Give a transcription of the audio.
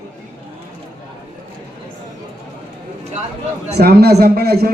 सामना संपला.